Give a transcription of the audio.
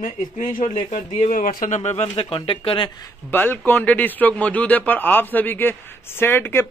Screenshot लेकर दिए हुए व्हाट्सएप नंबर पर हमसे कांटेक्ट करें। Bulk quantity stock मौजूद है, पर आप सभी के सेट के।